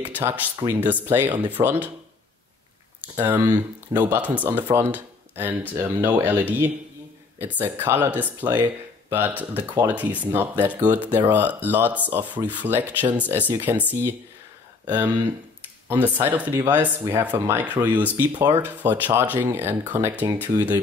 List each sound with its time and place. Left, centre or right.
0.0 s speech: centre
3.2 s speech: centre
15.9 s speech: centre